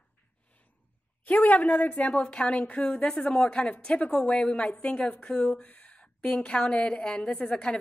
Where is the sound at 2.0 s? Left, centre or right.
Centre.